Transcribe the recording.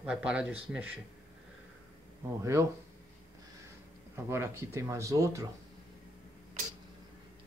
Vai parar de se mexer. Morreu. Agora aqui tem mais outro.